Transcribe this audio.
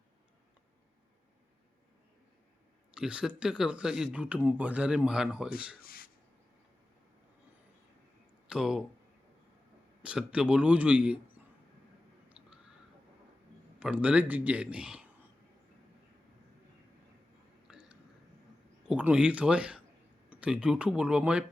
એ સત્ય કરતાં એ જૂઠ વધારે મહાન હોય છે. તો સત્ય બોલવું જોઈએ, પણ દરેક જગ્યાએ નહીં. કોકનું હિત હોય તો જૂઠું બોલવામાં.